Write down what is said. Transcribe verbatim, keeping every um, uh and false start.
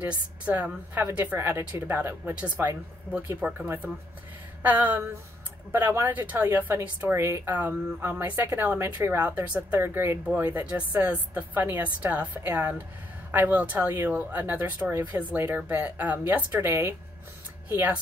Just um, have a different attitude about it, which is fine. We'll keep working with them. Um, but I wanted to tell you a funny story. Um, on my second elementary route, there's a third grade boy that just says the funniest stuff, and I will tell you another story of his later. But um, yesterday, he asked